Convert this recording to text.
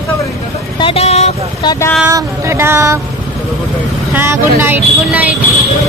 Tata tata tata. হ্যাঁ, good night, good night.